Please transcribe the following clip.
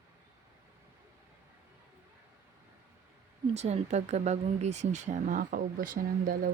Minsan, pagka bagong gising siya, makakaubos siya ng dalawa.